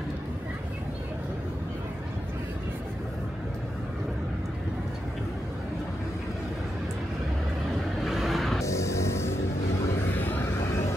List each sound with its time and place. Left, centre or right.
8.0 s vehicle: centre
8.6 s music: left
10.1 s vehicle: left